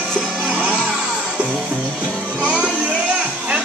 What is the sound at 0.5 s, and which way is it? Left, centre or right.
Music, right.